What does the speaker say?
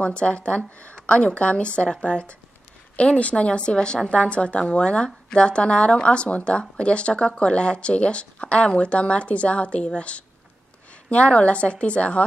Koncerten anyukám is szerepelt. Én is nagyon szívesen táncoltam volna, de a tanárom azt mondta, hogy ez csak akkor lehetséges, ha elmúltam már 16 éves. Nyáron leszek 16.